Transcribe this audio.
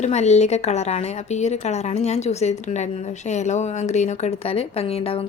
ഒരു മല്ലിക കളറാണ്. അപ്പോൾ ഈ ഒരു കളറാണ് ഞാൻ ചൂസ് ചെയ്തിട്ടുണ്ടായിരുന്നത്. പക്ഷേ യെല്ലോ ഗ്രീനൊക്കെ എടുത്താൽ ഭംഗിയുണ്ടാവും.